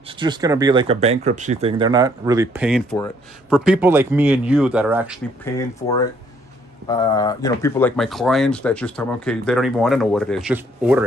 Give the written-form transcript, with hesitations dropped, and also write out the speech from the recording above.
It's just going to be like a bankruptcy thing. They're not really paying for it. For people like me and you that are actually paying for it, you know, people like my clients that just tell me, okay, they don't even want to know what it is. Just order.